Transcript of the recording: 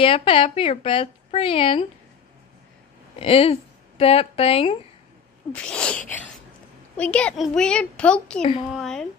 BFF, your best friend, is that thing. We get weird Pokemon.